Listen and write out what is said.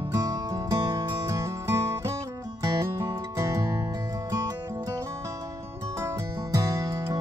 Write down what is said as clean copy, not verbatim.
(no speech)